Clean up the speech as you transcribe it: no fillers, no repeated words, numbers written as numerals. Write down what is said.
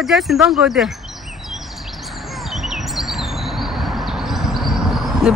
Jason, don't go there. The